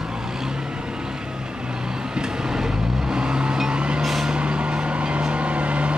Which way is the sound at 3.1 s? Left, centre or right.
Right.